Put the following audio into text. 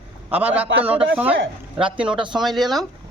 আবার রাত্রে 9টার সময়, রাত্রি 9টার সময় নিয়ে এলাম।